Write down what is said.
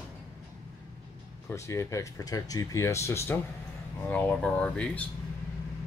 Of course, the ApexProtect GPS system on all of our RVs.